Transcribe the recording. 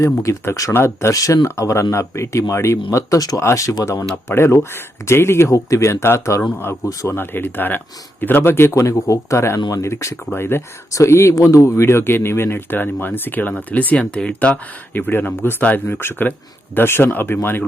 ಮುಗಿದ ತಕ್ಷಣ ದರ್ಶನ್ ಅವರನ್ನ ಭೇಟಿ ಮಾಡಿ ಮತ್ತಷ್ಟು ಆಶೀರ್ವಾದವನ್ನ ಪಡೆಯಲು ಜೈಲಿಗೆ ಹೋಗ್ತೀವಿ ಅಂತ ತರುಣ್ ಹಾಗೂ ಸೋನಾಲ್ ಹೇಳಿದ್ದಾರೆ. ಇದರ ಬಗ್ಗೆ ಕೊನೆಗೂ ಹೋಗ್ತಾರೆ ಅನ್ನುವ ನಿರೀಕ್ಷೆ ಕೂಡ ಇದೆ. ಸೊ ಈ ಒಂದು ವಿಡಿಯೋಗೆ ನೀವೇನು ಹೇಳ್ತೀರಾ? ನಿಮ್ಮ ಅನಿಸಿಕೆಗಳನ್ನು ತಿಳಿಸಿ ಅಂತ ಹೇಳ್ತಾ ಈ ವಿಡಿಯೋನ ಮುಗಿಸ್ತಾ ಇದ್ದೀನಿ ವೀಕ್ಷಕರೇ. ದರ್ಶನ್ ಅಭಿಮಾನಿಗಳು.